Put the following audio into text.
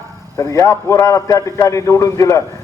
तर या पोराला त्या ठिकाणी निवडून दिलं.